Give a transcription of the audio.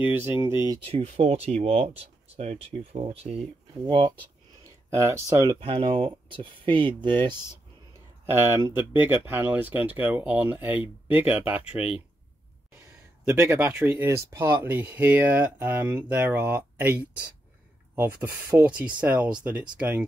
Using the 240 watt, so 240 watt solar panel to feed this. The bigger panel is going to go on a bigger battery. The bigger battery is partly here. There are 8 of the 40 cells that it's going